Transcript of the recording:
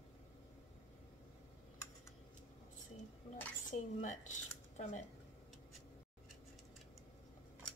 Let's see, I'm not seeing much from it.